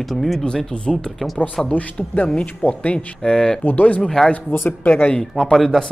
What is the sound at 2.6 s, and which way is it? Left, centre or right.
Speech, left.